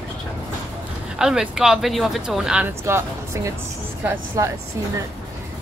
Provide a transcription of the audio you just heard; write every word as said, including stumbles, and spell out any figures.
Anyway, it's got a video of its own and it's got, I think it's got a slight seen it.